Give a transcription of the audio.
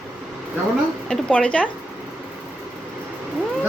যাবো না? একটু পরে যা।